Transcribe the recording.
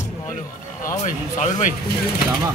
हाँ भाई साबिर भाई।